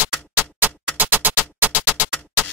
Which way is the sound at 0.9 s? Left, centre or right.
Right.